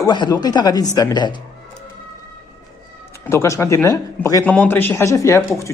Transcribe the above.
واحد الوقيته غادي نستعمل هادي. Donc اش غندير هنا؟ بغيت ن montrer شي حاجة فيها pour tout.